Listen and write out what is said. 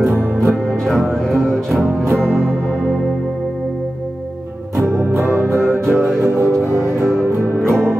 Jaya Jaya Gopala Jaya Jaya.